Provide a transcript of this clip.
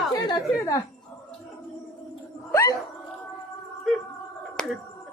ছেড়ে দাও, ছেড়ে দাও।